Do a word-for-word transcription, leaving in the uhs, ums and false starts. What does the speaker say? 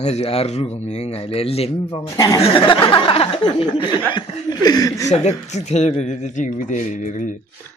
Aru ko mi ngai le lim vong. Select chi the de chi chi de de.